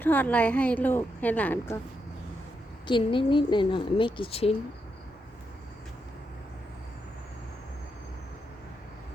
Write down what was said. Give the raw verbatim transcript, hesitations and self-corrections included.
ทอดอะไรให้ลูกให้หลานก็ กินนิดๆหน่อยๆไม่กี่ชิ้น